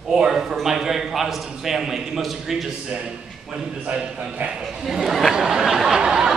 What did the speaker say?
Or, for my very Protestant family, the most egregious sin, when he decided to become Catholic.